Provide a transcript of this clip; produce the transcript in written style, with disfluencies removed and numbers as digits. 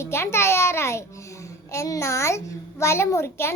തയ്യാറായി. എന്നാൽ വല മുറിക്കാൻ.